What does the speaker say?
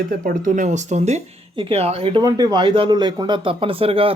అయితే పడుతూనే వస్తుంది. ఇక ఎటువంటి వాయిదాలు లేకుండా తప్పనిసరిగా.